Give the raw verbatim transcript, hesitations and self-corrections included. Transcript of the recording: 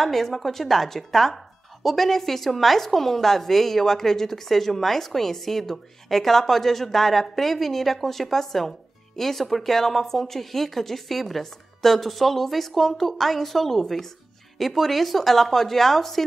A mesma quantidade, tá? O benefício mais comum da aveia, e eu acredito que seja o mais conhecido, é que ela pode ajudar a prevenir a constipação. Isso porque ela é uma fonte rica de fibras, tanto solúveis quanto a insolúveis. E por isso ela pode auxiliar